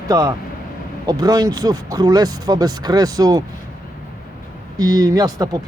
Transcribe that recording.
Obrońców Królestwa Bezkresu i miasta.